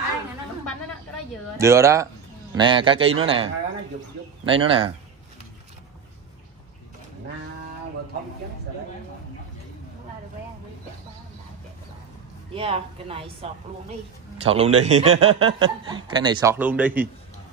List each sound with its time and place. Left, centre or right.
1.6 s speech: centre
4.5 s speech: centre
12.5 s speech: centre